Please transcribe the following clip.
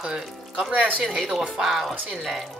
佢，咁咧先起到個花喎，先靚喎。